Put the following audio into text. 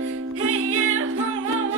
Hey, yeah.